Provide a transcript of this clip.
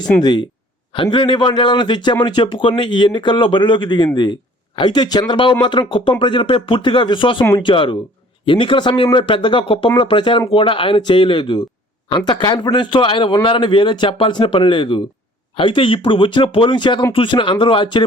చేసింది. హంద్రీనీవా నీళ్లను తెచ్చామని చెప్పుకొని ఈ ఎన్నికల్లో బరిలోకి దిగింది. అయితే చంద్రబాబు మాత్రం కుప్పం ప్రజలపై పూర్తిగా విశ్వాసం ఉంచారు. ఎన్నికల సమయంలో పెద్దగా కుప్పంలో ప్రచారం కూడా ఆయన చేయలేదు. అంత కాన్ఫిడెన్స్తో ఆయన ఉన్నారని వేరే చెప్పాల్సిన పని లేదు. అయితే ఇప్పుడు వచ్చిన పోలింగ్ శాతం చూసిన అందరూ.